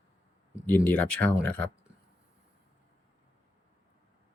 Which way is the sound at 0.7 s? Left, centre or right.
Centre.